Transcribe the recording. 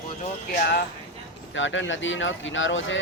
છો કે આ ઢાઢર નદીનો કિનારો છે.